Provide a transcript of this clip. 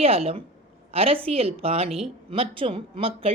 அடையாளம், அரசியல் பாணி மற்றும் மக்கள்.